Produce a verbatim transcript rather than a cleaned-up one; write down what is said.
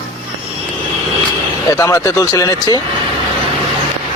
এটা আমরা তেঁতুল ছিলে নিচ্ছি।